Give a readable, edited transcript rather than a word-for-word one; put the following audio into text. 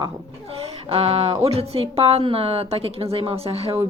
Отже, цей пан, так як він займався.